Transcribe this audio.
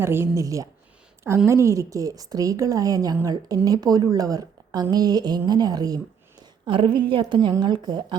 അറിയുന്നില്ല. അങ്ങനെയിരിക്കെ സ്ത്രീകളായ ഞങ്ങൾ, എന്നെപ്പോലുള്ളവർ അങ്ങയെ എങ്ങനെ അറിയും? അറിവില്ലാത്ത ഞങ്ങൾക്ക്.